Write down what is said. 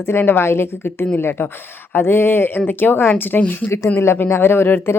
എന്റെ വായിലേക്ക് കിട്ടുന്നില്ല കേട്ടോ. അത് എന്തൊക്കെയോ കാണിച്ചിട്ടെങ്കിൽ കിട്ടുന്നില്ല. പിന്നെ അവർ ഓരോരുത്തർ.